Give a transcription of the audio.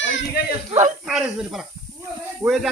আরে পালা।